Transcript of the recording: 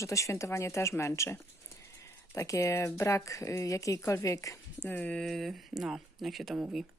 Że to świętowanie też męczy. Takie brak jakiejkolwiek, no, jak się to mówi,